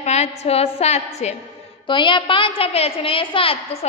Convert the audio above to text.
5, 6, 7 છે. તો અહીંયા 5 આપેલા છે અને અહીંયા 7, તો.